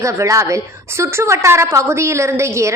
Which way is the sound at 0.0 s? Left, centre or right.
Right.